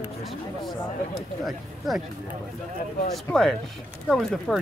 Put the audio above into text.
Thank you, thank you, buddy. Splash. That was the first.